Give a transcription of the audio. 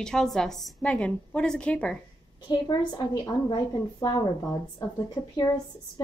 Tells us. Megan, what is a caper? Capers are the unripened flower buds of the Capparis